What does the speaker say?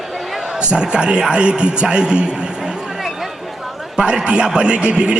सरकारें आएगी जाएगी, पार्टियां बनेगी बिगड़ेगी।